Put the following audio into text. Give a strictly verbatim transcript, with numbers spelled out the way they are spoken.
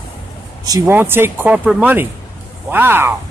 She won't take corporate money. Wow.